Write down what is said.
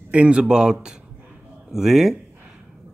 Ends about there.